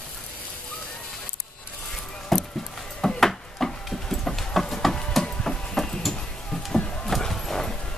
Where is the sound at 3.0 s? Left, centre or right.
Centre.